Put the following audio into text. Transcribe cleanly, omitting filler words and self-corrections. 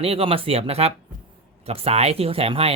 นี่ก็มาเสียบนะครับ กับสายที่เขาแถมให้